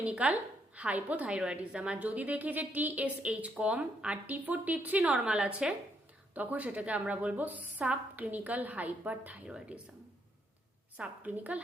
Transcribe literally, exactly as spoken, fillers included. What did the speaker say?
Clinical hypothyroidism. আর যদি দেখি যে টিএসএইচ কম আর T four T three normal আছে, তখন সেটাকে আমরা বলবো sub clinical hyper thyroidism, sub clinical.